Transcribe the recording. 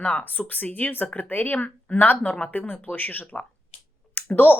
На субсидію за критерієм наднормативної площі житла. До